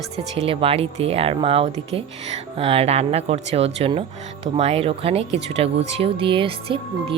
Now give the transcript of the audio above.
আসতে ছেলে বাড়িতে আর মা ওদিকে রান্না করছে ওর জন্য। তো মায়ের ওখানে কিছুটা গুছিয়েও দিয়ে এসেছি। দিয়ে।